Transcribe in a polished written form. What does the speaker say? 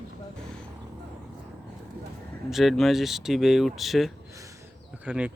Z majesty বেয়ে উঠছে এখানে।